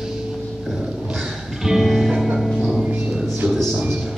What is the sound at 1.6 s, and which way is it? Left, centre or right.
Music, centre.